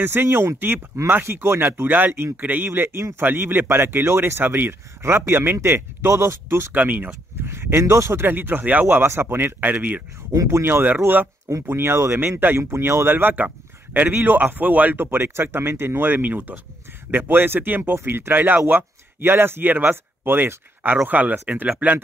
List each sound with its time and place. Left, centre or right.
0.0 s speech: right
3.3 s speech: right
6.7 s a man's voice: right
7.4 s speech: right
10.3 s speech: right
12.2 s a man's voice: right
15.0 s a man's voice: right
17.9 s a man's voice: right